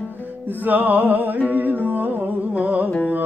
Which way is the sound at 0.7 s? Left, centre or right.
Right.